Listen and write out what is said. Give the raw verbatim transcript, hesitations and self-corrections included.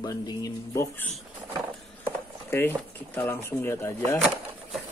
Bandingin box. Oke, kita langsung lihat aja.